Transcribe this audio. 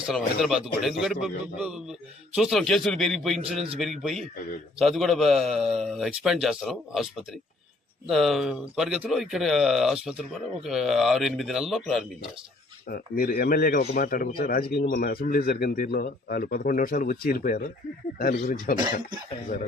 చేస్తున్నాం హైదరాబాద్ కూడా. ఎందుకంటే చూస్తున్నాం కేసులు పెరిగిపోయి, ఇన్సూరెన్స్ పెరిగిపోయి, సో అది కూడా ఎక్స్పాండ్ చేస్తున్నాం ఆసుపత్రి. త్వరితగతిలో ఇక్కడ ఆసుపత్రి కూడా ఒక 6-8 నెలల్లో ప్రారంభించేస్తాం. మీరు ఎమ్మెల్యేగా ఒక మాట అడగచ్చు, రాజకీయంగా మొన్న అసెంబ్లీ జరిగిన తీరులో వాళ్ళు 11 నిమిషాలు వచ్చి వెళ్ళిపోయారు, దాని గురించి ఏమన్నా సార్?